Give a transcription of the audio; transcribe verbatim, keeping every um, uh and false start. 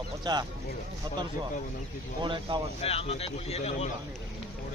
પચાસ, સત્તરસો સોળ એકાવન.